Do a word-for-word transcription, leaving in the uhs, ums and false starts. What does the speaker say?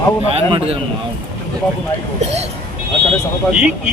Ban ಮಾಡಿದ್ರೆ. ಚಂದ್ರಬಾಬು ನಾಯ್ಡು ಆ ಕಡೆ ಸರಬರಾಜು. ಈ.